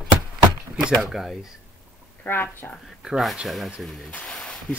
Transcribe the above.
Peace out, guys. Karacha. Karacha, that's what it is. Peace.